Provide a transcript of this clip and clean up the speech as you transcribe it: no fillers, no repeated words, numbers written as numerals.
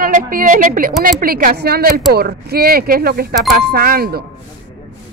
Les pide una explicación del por qué, qué es lo que está pasando.